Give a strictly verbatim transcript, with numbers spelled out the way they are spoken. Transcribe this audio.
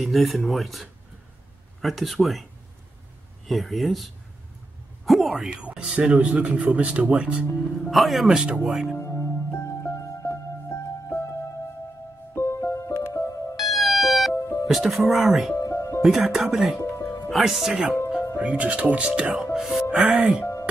Nathan White. Right this way. Here he is. Who are you? I said I was looking for Mister White. I am Mister White. Mister Ferrari, we got company. I see him. You just hold still. Hey!